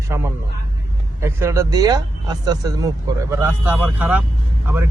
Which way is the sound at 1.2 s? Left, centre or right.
Centre.